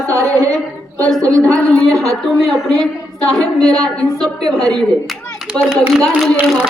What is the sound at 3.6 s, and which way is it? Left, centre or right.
Speech, right.